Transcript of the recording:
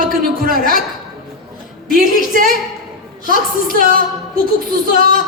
İttifakı'nı kurarak birlikte haksızlığa, hukuksuzluğa,